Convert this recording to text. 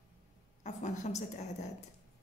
عفوا 5 أعداد.